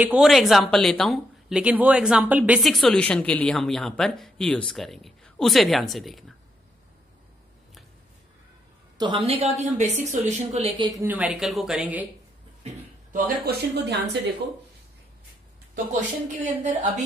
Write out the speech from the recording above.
एक और एग्जाम्पल लेता हूं, लेकिन वो example basic solution के लिए हम यहां पर यूज करेंगे, उसे ध्यान से देखना। तो हमने कहा कि हम बेसिक सॉल्यूशन को लेकर एक न्यूमेरिकल को करेंगे। तो अगर क्वेश्चन को ध्यान से देखो तो क्वेश्चन के अंदर अभी।